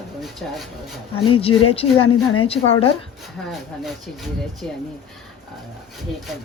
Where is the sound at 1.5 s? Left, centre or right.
Left.